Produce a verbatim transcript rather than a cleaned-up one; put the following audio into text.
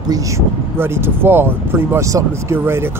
Breach ready to fall. Pretty much something is getting ready to